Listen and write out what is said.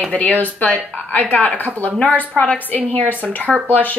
Videos, but I've got a couple of NARS products in here, some Tarte blushes.